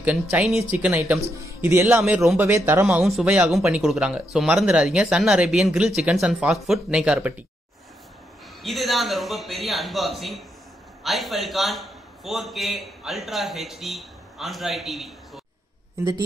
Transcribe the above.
Chicken, Chinese chicken items இது எல்லாமே ரொம்பவே தரமாகவும் சுவையாகவும் பண்ணி கொடுக்குறாங்க. ஸோ மறந்துடாதீங்க, Sun Arabian grill chickens and fast food, Neikkarapatti. இதுதான் அந்த ரொம்ப பெரிய unboxing iFFALCON 4K ultra HD Android TV. இந்த